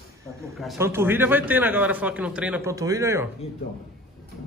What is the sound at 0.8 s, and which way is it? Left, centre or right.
A man's voice, centre.